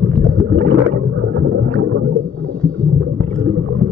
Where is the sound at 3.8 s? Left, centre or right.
Centre.